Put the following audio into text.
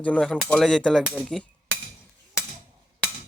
জন্য এখন কলে যেতে লাগবে আর কি।